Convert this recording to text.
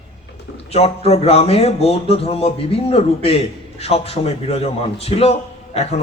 চট্টগ্রামে বৌদ্ধ ধর্ম বিভিন্ন রূপে সবসময় বিরাজমান ছিল, এখনো।